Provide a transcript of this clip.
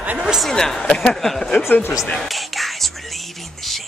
I've never seen that. It's interesting. Okay guys, we're leaving the